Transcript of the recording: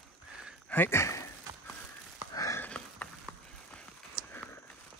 はい。